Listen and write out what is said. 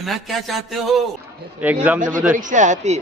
Exam ને બધું. પરીક્ષા હતી.